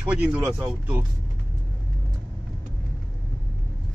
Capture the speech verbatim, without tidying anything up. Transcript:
Hogy indul az autó?